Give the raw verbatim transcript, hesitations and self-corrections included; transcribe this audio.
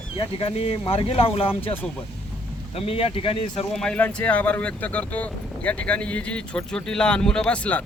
या ठिकाणी मार्गी लावला आमच्यासोबत. तर मी या ठिकाणी सर्व महिलांचे आभार व्यक्त करतो. या ठिकाणी ही जी छोटी छोटी लहान मुलं बसलात.